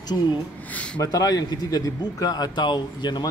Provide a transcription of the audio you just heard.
Meterai yang ketiga dibuka atau yang namanya.